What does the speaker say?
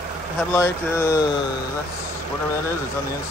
The headlight is, that's whatever that is, it's on the inside.